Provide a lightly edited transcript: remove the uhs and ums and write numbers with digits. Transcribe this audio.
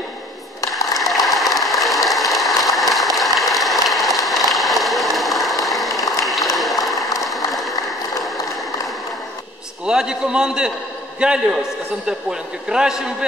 В складі команди «Геліос» СМТ Полянки кращим